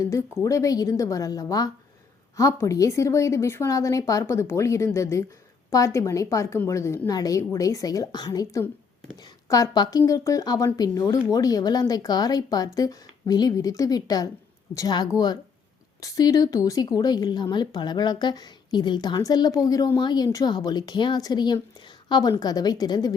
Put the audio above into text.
கூடவே இருந்தவர் அல்லவா? அப்படியே சிறுவயது விஸ்வநாதனை பார்ப்பது போல் இருந்தது பார்த்திபனை பார்க்கும் பொழுது. நடை, உடை, செயல் அனைத்தும். கார் பார்க்கிங்கிற்குள் அவன் பின்னோடு ஓடியவள் அந்த காரை பார்த்து விழி விரித்து விட்டாள். ஜாகுவார் சிறு தூசி கூட இல்லாமல் பளபளக்க இதில் தான் செல்ல போகிறோமா என்று அவளுக்கே ஆச்சரியம். அவன் கதவை திறந்து.